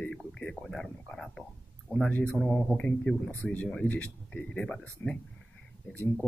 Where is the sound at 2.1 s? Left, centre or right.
Centre.